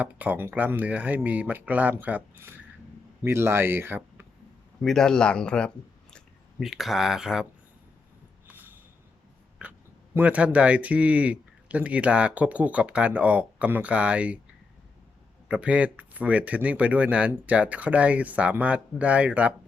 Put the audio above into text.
ของกล้ามเนื้อให้มีมัดกล้ามครับ มีไหล่ครับ มีด้านหลังครับ มีขาครับ เมื่อท่านใดที่เล่นกีฬาควบคู่กับการออกกำลังกาย ประเภทเวทเทรนนิ่งไปด้วยนั้น จะได้สามารถได้รับ